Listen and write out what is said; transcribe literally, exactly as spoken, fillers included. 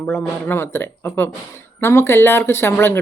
ശമ്പളം മരണമത്രേ. അപ്പം നമുക്കെല്ലാവർക്കും ശമ്പളം കിട്ടും.